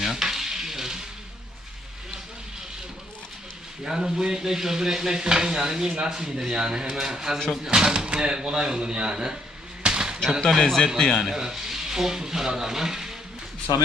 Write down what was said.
Ya. Yani bu ekmek öbür ekmeklerin yani bin kat iyidir yani. Hemen hazimde kolay olur yani. Çok da lezzetli yani. Evet. Çok tutar adamı. Samet.